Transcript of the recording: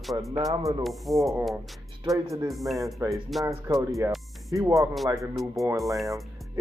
Phenomenal forearm straight to this man's face, knocks Cody out. He walking like a newborn lamb.